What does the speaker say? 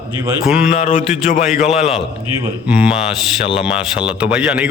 জি ভাই। খুলনার ঐতিহ্যবাহী গলায় লাল। জি ভাই। মাশাল্লাহ মাশাল্লাহ। তো ভাইজান, এই